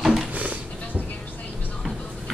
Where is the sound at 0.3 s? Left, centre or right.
Right.